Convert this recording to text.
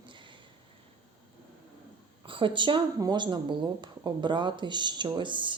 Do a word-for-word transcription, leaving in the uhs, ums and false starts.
Хоча можна було б обрати щось.